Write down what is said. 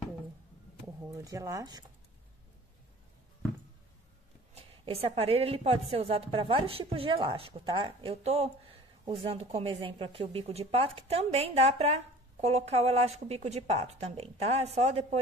O rolo de elástico. Esse aparelho, ele pode ser usado para vários tipos de elástico, tá? Eu tô usando como exemplo aqui o bico de pato, que também dá pra colocar o elástico bico de pato também, tá? É só depois.